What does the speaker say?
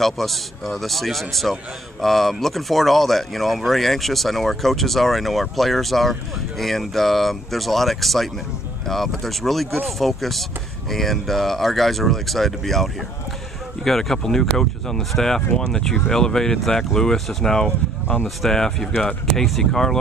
Help us this season. So looking forward to all that. You know, I'm very anxious. I know our coaches are, I know our players are, and there's a lot of excitement. But there's really good focus, and our guys are really excited to be out here. You got a couple new coaches on the staff. One that you've elevated, Zach Lewis, is now on the staff. You've got Casey Carlo.